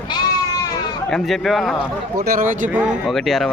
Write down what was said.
ఎంత చెప్పావన్నా? 160 చెప్పు. 160.